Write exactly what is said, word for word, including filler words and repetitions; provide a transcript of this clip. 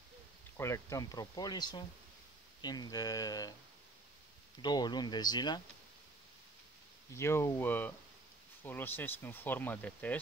Colectăm propolisul timp de două luni de zile. Eu folosesc în formă de test.